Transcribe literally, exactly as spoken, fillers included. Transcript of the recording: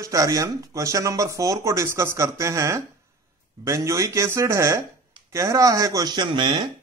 Aryan question number four को discuss करते हैं। बेंजोइक एसिड है, कह रहा है क्वेश्चन में।